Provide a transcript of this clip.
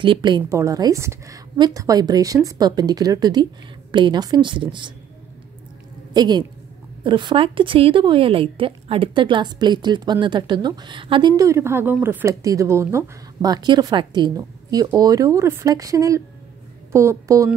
Plane polarized with vibrations perpendicular to the plane of incidence. Again, refract ചെയ്തു പോയ light അടുത്ത glass പ്ലേറ്റിൽ വന്ന് തട്ടുന്നു, അതിന്റെ ഒരു ഭാഗവും റിഫ്ലക്റ്റ് ചെയ്തു പോകുന്നു, ബാക്കി റിഫ്രാക്റ്റ് ചെയ്യുന്നു. ഈ ഓരോ റിഫ്ലക്ഷനിൽ പോകുന്ന